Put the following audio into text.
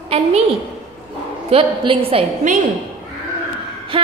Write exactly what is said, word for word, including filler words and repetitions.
And me. Good. Linh say Minh.